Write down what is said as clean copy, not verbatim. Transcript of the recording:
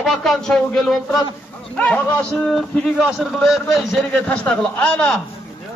Абакан чогуу келип отурат. Бага ашыр, тигиге ашыр кыла бербей, жерге таштагыла. Ана.